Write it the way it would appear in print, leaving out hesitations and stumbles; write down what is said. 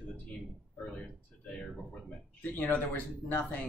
To the team earlier today or before the match? You know, there was nothing.